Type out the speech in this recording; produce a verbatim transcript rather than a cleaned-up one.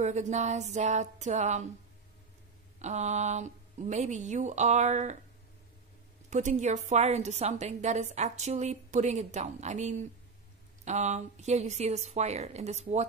Recognize that um, um, maybe you are putting your fire into something that is actually putting it down. I mean, um, here you see this fire in this water.